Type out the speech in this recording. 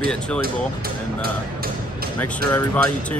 Be at Chili Bowl, and make sure everybody tune.